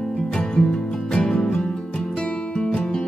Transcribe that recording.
(no speech)